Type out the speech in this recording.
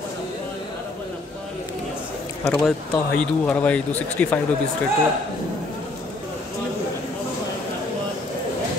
65 65, 65 rupees rate.